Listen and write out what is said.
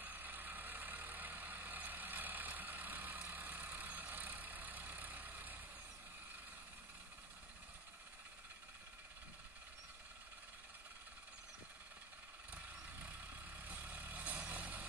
(no speech)